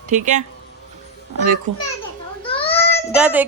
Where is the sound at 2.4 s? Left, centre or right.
Centre.